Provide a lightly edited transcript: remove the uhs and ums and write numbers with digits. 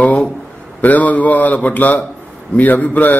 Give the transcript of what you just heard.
ప్రేమ వివాహాల పట్ల మీ అభిప్రాయాలు.